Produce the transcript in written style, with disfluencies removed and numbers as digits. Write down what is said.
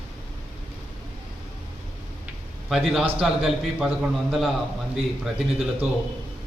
10 రాష్ట్రాలు కలిపి 1100 మంది ప్రతినిధులతో.